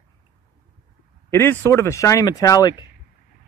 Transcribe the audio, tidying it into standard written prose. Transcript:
It is sort of a shiny metallic.